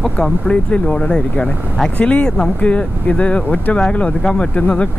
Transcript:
ഇപ്പോൾ completely loaded ആയിരിക്കുകയാണ്. Actually നമുക്ക് ഇത് ഒറ്റ ബാഗിൽ ഒതുക്കാൻ പറ്റുന്നത്.